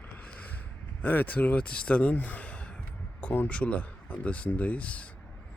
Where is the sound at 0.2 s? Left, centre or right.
Left.